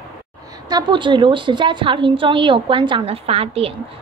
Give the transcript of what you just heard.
那不止如此，在朝廷中也有官长的法典。